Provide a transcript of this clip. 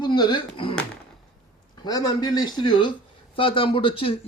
Bunları hemen birleştiriyoruz. Zaten burada